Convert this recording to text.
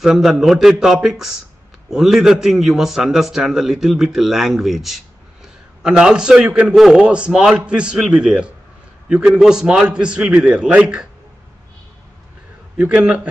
From the noted topics, only the thing you must understand the little bit language. And also you can go small twist will be there. You can go small twist will be there. Like you can